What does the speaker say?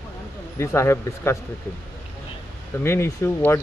This I have discussed with him. The main issue what